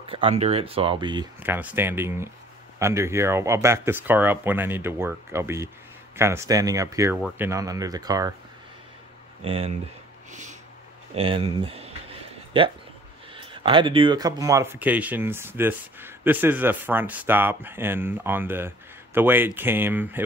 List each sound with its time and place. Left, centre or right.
0.1 s speech: right
1.4 s speech: centre
9.4 s speech: right
11.1 s a sound: right
13.3 s speech: right